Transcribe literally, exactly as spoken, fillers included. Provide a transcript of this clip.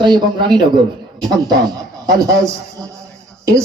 এবং রানীনগর সন্তান আলহাজ।